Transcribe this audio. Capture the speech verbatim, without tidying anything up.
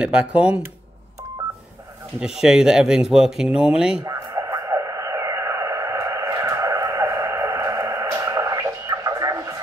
It back on and just show you that everything's working normally.